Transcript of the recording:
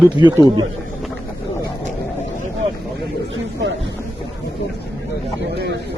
Тут в Ютубі.